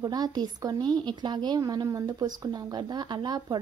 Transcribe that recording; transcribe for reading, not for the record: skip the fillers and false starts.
కూడా తీసుకొని ఇట్లాగే మనం ముందు పూసుకున్నాం కదా, అలా.